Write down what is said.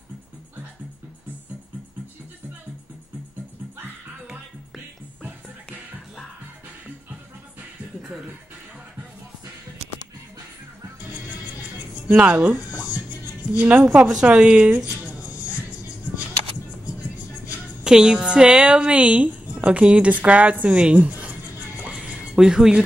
You can cut it. Nyla, you know who Papa Charlie is? Can you tell me or can you describe to me with who you